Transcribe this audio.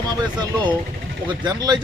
సమావేశాల్లో ఒక జనరలైజ్.